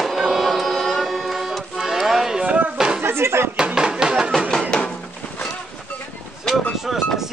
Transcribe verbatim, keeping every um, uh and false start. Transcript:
Все, молодцы, девчонки, идите дальше. Все, большое спасибо.